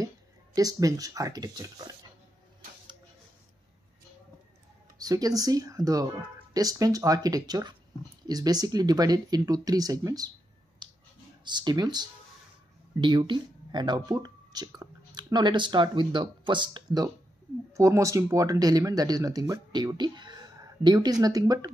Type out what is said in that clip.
Testbench architecture के बारे में। So you can see the test bench architecture is basically divided into three segments: stimulus, DUT and output checker. Now let us start with the first, the foremost important element, that is nothing but DUT. DUT is nothing but